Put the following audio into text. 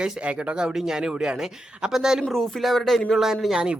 ഏക്കട്ടൊക്കെ അവിടെ, ഞാൻ ഇവിടെയാണ്. അപ്പോൾ എന്തായാലും റൂഫിൽ അവരുടെ എനിമിയുള്ളതിന് ഞാൻ.